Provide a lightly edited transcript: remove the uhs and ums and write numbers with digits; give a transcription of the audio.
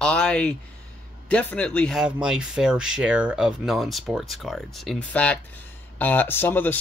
I definitely have my fair share of non-sports cards. In fact, some of the